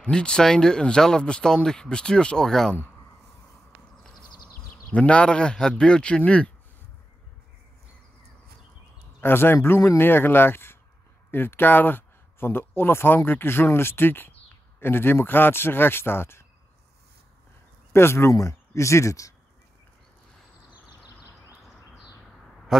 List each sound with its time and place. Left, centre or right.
0.0 s speech: centre
3.9 s a sound: centre
4.9 s speech: centre
9.2 s speech: left
17.9 s speech: left
22.7 s a man's voice: centre